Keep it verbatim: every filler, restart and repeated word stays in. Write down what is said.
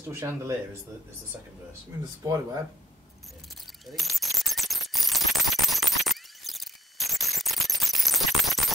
Crystal Chandelier is the is the second verse. In the spider web. Yeah. Ready?